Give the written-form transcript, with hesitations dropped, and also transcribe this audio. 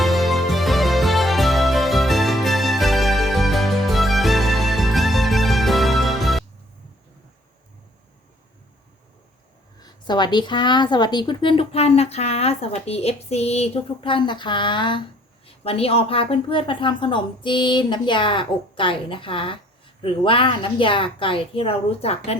สวัสดีค่ะ สวัสดีเพื่อนๆทุกท่านนะคะ สวัสดี FC ทุกๆท่านนะคะ วันนี้ออพาเพื่อนๆมาทำขนมจีนน้ำยาอกไก่นะคะ หรือว่าน้ำยาไก่ที่เรารู้จักนั่น